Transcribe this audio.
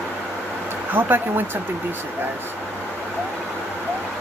I hope I can win something decent, guys.